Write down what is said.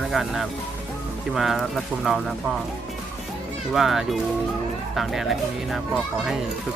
แล้วกันนะครับ ที่มารับชมเรานะก็ หรือว่าอยู่ต่างแดนอะไรพวกนี้นะครับก็ขอให้